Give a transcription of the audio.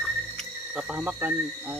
Kapahamakan.